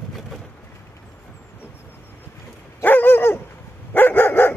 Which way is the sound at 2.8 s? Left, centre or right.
Left.